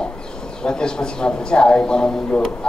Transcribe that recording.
र त्यसपछि मात्र चाहिँ आयोग बनाउने यो।